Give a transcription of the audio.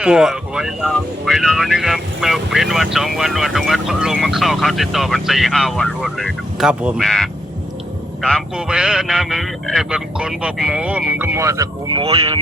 ปู่ หวยลาว หวยลาวนี่ก็เว้นวันสองวัน วันสองวัน ลงมันเข้า เขาติดต่อมัน 4-5 วันรวดเลย ครับผม นะ ตามปู่ไปเถอะนะ ไอ้บางคนบอกโม้ มึงก็มัวแต่กูโม้อยู่